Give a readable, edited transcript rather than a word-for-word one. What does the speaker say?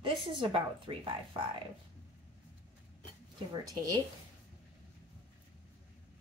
This is about 3 by 5, give or take.